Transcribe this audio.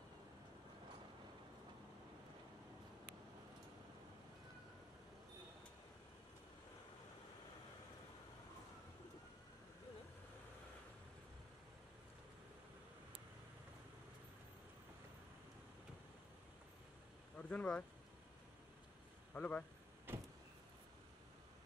अर्जुन भाई, हेलो भाई।